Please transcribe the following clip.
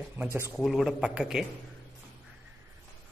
మంచిగా స్కూల్ కూడా పక్కకే.